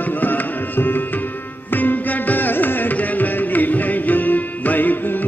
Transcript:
Vasu Venkatachala Nilayam.